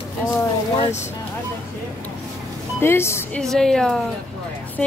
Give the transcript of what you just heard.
Alright, guys. This is a thing.